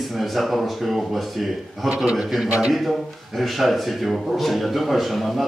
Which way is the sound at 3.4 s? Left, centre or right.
Centre.